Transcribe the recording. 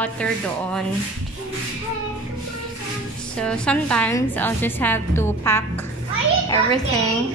Water doon. So sometimes I'll just have to pack everything.